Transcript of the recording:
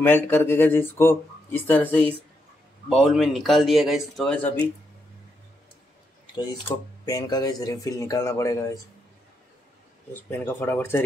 Melt करके guys इसको इस तरह से इस बाउल में निकाल दिया गाइस। तो गाइस अभी तो इसको पेन का गाइस रिफिल निकालना पड़ेगा गाइस। उस पेन का फटाफट से।